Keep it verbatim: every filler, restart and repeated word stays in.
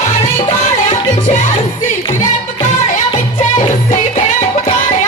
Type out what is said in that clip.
کالیاں پچھے، رسی پھرے پکوڑیاں پچھے، رسی پھرے پکوڑیاں۔